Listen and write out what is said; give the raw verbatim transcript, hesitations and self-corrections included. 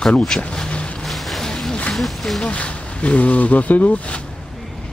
Luce. Uh, questo.